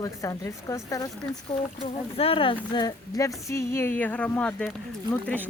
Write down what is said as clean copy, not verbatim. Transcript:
Олександрівського старостинського округу. Зараз для всієї громади внутрішньо.